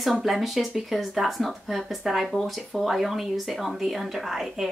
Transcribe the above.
On blemishes, because that's not the purpose that I bought it for. I only use it on the under eye